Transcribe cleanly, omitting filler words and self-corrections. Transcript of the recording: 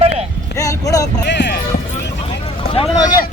ಏ, ಅಲ್ಲಿ ಕೊಡು.